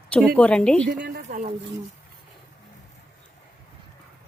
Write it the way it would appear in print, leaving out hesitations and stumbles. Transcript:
చుక్కకూర అండి.